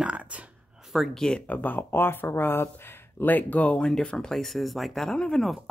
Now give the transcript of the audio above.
Not forget about OfferUp, Letgo, in different places like that. I don't even know if